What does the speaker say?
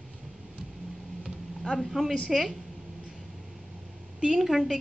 अब हम इसे 3 घंटे।